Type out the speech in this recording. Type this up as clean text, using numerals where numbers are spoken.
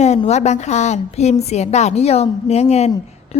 เงินวัดบางคลาน พิมพ์เสียนบาทนิยม เนื้อเงิน